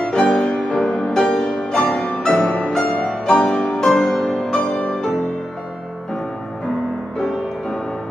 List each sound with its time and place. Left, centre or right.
0.0 s music: centre
3.8 s music: centre
7.2 s music: centre